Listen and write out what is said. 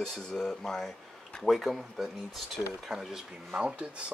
This is my Wacom that needs to kind of just be mounted.